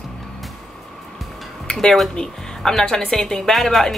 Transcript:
Bear with me. I'm not trying to say anything bad about